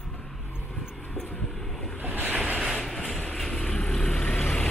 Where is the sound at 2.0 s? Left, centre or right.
Right.